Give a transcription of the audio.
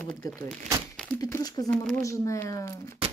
Вот готовить. И петрушка замороженная.